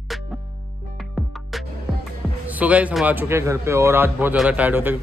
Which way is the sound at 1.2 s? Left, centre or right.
Centre.